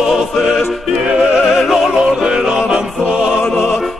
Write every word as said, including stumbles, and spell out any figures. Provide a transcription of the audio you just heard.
Voces y el olor de la manzana.